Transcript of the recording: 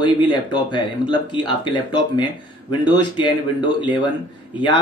कोई भी लैपटॉप है, मतलब कि आपके लैपटॉप में विंडोज 10, विंडो 11 या